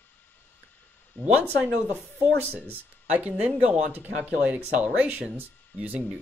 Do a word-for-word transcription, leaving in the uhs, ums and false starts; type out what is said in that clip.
Once I know the forces, I can then go on to calculate accelerations using Newton's.